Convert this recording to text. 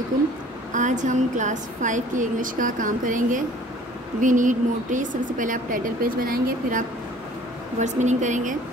आज हम क्लास 5 की इंग्लिश का काम करेंगे। We need more trees. सबसे पहले आप टाइटल पेज बनाएंगे, फिर आप वर्ड्स मीनिंग करेंगे।